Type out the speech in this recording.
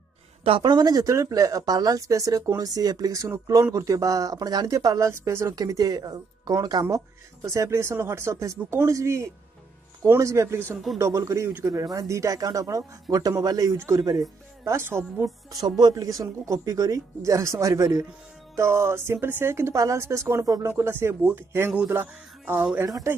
ତ ଆପଣମାନେ ଯେତେବେଳେ ପାରାଲାଲ ସ୍ପେସ୍ରେ କୌଣସି ଆପ୍ଲିକେସନକୁ କ୍ଲୋନ୍ କରୁଥିବେ ବା ଆପଣ ଜାଣିଥିବେ ପାରାଲାଲ ସ୍ପେସ୍ର କେମିତି କ'ଣ କାମ, ତ ସେ ଆପ୍ଲିକେସନ୍ ହ୍ୱାଟ୍ସଆପ୍, ଫେସବୁକ୍, କୌଣସି ବି ଆପ୍ଲିକେସନକୁ ଡବଲ୍ କରି ୟୁଜ୍ କରିପାରିବେ। ମାନେ ଦୁଇଟା ଆକାଉଣ୍ଟ ଆପଣ ଗୋଟେ ମୋବାଇଲରେ ୟୁଜ୍ କରିପାରିବେ ବା ସବୁ ଆପ୍ଲିକେସନକୁ କପି କରି ଜେରକ୍ସ ମାରିପାରିବେ। ତ ସିମ୍ପଲ୍ ସେ କିନ୍ତୁ ପାରାଲାଲ ସ୍ପେସ୍ କ'ଣ ପ୍ରୋବ୍ଲେମ୍ କଲା, ସେ ବହୁତ ହ୍ୟାଙ୍ଗ ହେଉଥିଲା ଆଉ ଆଡ଼ଭର୍ଟାଇଜ।